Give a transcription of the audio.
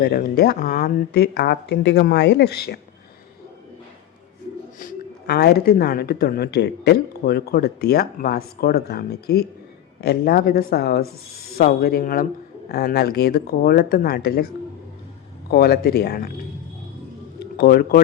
വരവിന്റെ ആത്യന്തികമായ ലക്ഷ്യം. 1498-ൽ കോഴിക്കോടെത്തിയ വാസ്കോഡ ഗാമയ്ക്ക് എല്ലാവിധ സൗകര്യങ്ങളും നൽകിയത് കോലത്ത് നാട്ടിലെ കോലത്തിരിയാണ്. കോഴിക്കോട്.